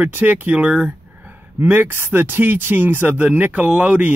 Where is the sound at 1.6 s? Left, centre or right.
Right.